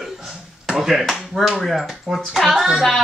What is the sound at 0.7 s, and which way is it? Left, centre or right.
Speech, centre.